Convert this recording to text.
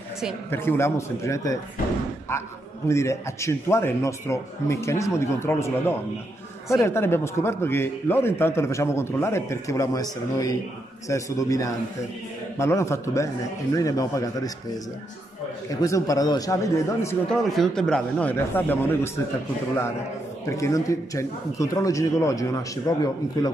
Sì. Perché volevamo semplicemente come dire, accentuare il nostro meccanismo di controllo sulla donna. Poi in realtà abbiamo scoperto che loro intanto le facciamo controllare perché volevamo essere noi sesso dominante, ma loro hanno fatto bene e noi ne abbiamo pagato le spese. E questo è un paradosso. Ah, vedi, le donne si controllano perché sono tutte brave. No, in realtà abbiamo noi costretti a controllare, perché cioè, il controllo ginecologico nasce proprio in quella